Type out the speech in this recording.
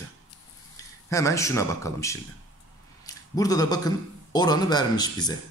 Hemen şuna bakalım şimdi. Burada da bakın oranı vermiş bize.